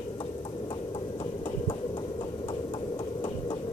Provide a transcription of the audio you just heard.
(no speech)